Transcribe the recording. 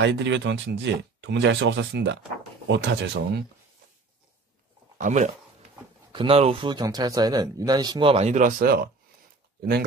아이들이 왜 도망친지 도무지 알 수가 없었습니다. 오타 죄송. 아무렴 그날 오후 경찰서에는 유난히 신고가 많이 들어왔어요. 은행.